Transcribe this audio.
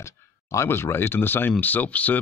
I was raised in the same self-serving